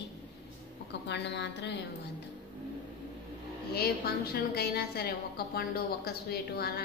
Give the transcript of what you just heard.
ఒక పండు మాత్రం ఇవ్వద్దు. ఏ ఫంక్షన్కైనా సరే ఒక పండు ఒక స్వీటు అలా.